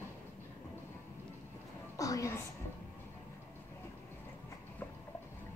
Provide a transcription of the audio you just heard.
Oh yes.